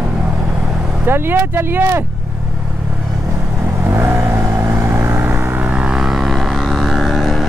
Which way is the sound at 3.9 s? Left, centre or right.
Right.